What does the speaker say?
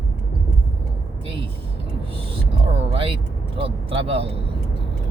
Okay. Alright, road travel.